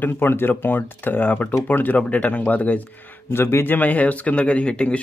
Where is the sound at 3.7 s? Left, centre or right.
Left.